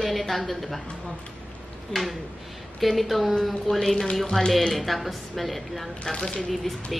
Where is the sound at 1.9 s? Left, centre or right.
Centre.